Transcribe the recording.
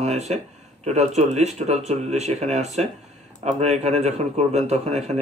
হয়েছে। Total 40, total 40 এখানে আসছে। আপনারা এখানে যখন করবেন তখন এখানে।